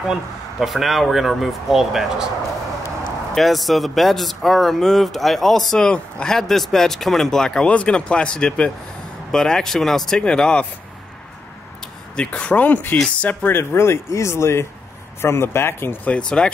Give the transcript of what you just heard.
one, but for now we're gonna remove all the badges. Guys, so the badges are removed. I had this badge coming in black. I was gonna Plasti Dip it, but actually when I was taking it off, the chrome piece separated really easily from the backing plate, so it